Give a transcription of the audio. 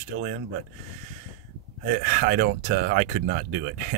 Still in, but I could not do it.